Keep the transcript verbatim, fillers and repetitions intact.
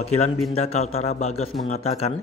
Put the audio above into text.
Perwakilan Binda Kaltara Bagas mengatakan,